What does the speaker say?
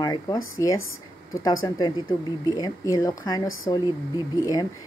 Marcos, yes, 2022 BBM, Ilocano Solid BBM.